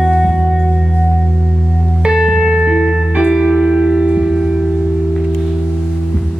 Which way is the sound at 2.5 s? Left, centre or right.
Right.